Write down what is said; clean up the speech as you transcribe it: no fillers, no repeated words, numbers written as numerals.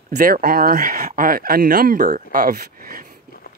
There are a number of